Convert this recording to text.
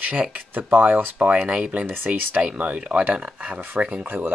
Check the BIOS by enabling the cstate mode. I don't have a freaking clue what